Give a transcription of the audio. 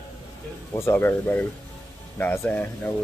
What's up, everybody? Know what I'm saying? You know,